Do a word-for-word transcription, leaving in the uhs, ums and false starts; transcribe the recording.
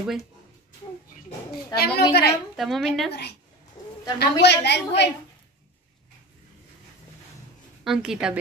બોલ. તાર મમ્મી નામ? તાર મમ્મી નામ? તાર મમ્મી નામ શું? અંકિતા.